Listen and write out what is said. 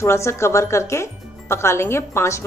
थोड़ा सा कवर करके पका लेंगे 5।